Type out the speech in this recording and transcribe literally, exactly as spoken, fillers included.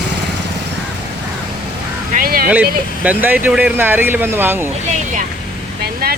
കഴിഞ്ഞ നിങ്ങൾ ഈ ബന്ധായിട്ട് ഇവിടെ ഇരുന്ന് ആരെങ്കിലും വന്ന് വാങ്ങുമോ? ഇല്ല ഇല്ല, ബന്ധായിട്ട്.